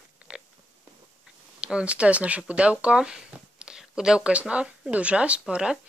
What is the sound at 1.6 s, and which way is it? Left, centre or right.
Speech, centre.